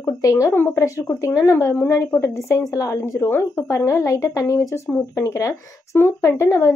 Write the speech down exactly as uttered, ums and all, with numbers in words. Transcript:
கொடுத்தீங்க. ரொம்ப ப்ரெஷர் கொடுத்தீங்கன்னா நம்ம முன்னாடி போட்ட டிசைன்ஸ் எல்லாம் அழிஞ்சிரும். இப்போ பாருங்கள், லைட்டாக தண்ணி வச்சு ஸ்மூத் பண்ணிக்கிறேன். ஸ்மூத் பண்ணிட்டு நம்ம.